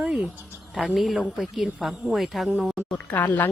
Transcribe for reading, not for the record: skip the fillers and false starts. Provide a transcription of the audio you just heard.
ย ทางนี้ลงไปกินฝั่งห้วยทางโน้นการหลัง